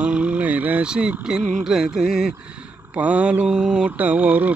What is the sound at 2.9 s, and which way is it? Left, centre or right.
Mantra, centre.